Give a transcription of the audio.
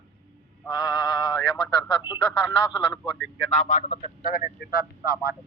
ఏమంటారు సార్, శుద్ధ సన్నాసులు అనుకోండి. ఇంకా నా మాటలో పెద్దగా నేను తిట్టాల్సిన ఆ మాట.